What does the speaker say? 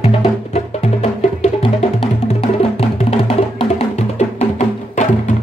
(no speech)